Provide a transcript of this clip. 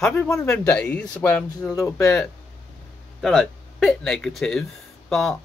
Having one of them days where I'm just a little bit, I don't know, bit negative, but